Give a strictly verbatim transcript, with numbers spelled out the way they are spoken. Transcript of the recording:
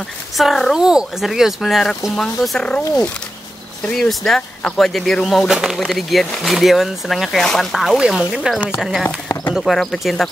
Seru, serius melihara kumbang tuh seru. Serius dah, aku aja di rumah udah berubah jadi Gideon, senangnya kayak apaan tahu ya. Mungkin kalau misalnya untuk para pecinta.